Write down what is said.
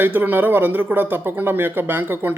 రైతులు ఉన్నారో వారందరూ కూడా తప్పకుండా మీ యొక్క బ్యాంక్ అకౌంట్.